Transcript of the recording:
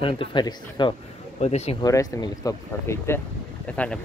Θέλω να το ευχαριστηθώ, οπότε συγχωρέστε με για αυτό που θα δείτε. Δεν θα είναι.